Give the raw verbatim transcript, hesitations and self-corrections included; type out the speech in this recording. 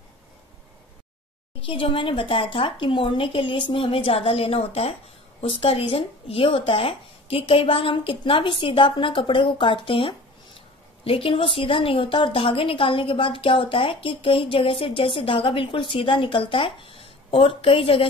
देखिए, जो मैंने बताया था कि मोड़ने के लिए इसमें हमें ज़्यादा लेना होता है, उसका रीजन ये होता है कि कई बार हम कितना भी सीधा अपना कपड़े को काटते हैं लेकिन वो सीधा नहीं होता, और धागे निकालने के बाद क्या होता है कि कई जगह से जैसे धागा बिल्कुल सीधा निकलता है और कई जगह।